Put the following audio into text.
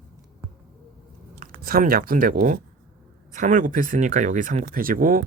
3 약분되고 3을 곱했으니까 여기 3 곱해지고.